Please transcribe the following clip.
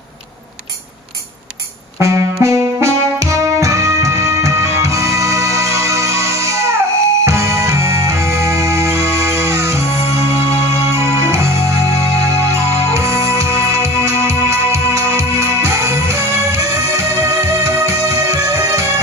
(no speech)